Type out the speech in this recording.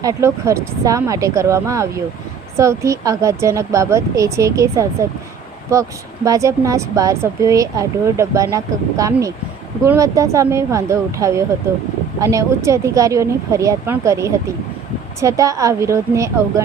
આટલો ખર્ચ શા માટે કરવામાં આવ્યો? સૌથી આઘાતજનક બાબત એ છે કે શાસક પક્ષ ભાજપના જ 12 સભ્યોએ આ ઢોર ડબ્બાના કામની ગુણવત્તા સામે વાંધો ઉઠાવ્યો હતો અને ઉચ્ચ અધિકારીઓને ફરિયાદ પણ કરી હતી. છતાં આ વિરોધને અવગણી.